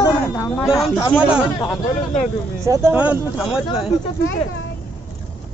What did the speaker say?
थांबा ना. मॅम, थांबा ना. थांबतच नाही तुम्ही. मॅम, तुम्ही थांबत नाही.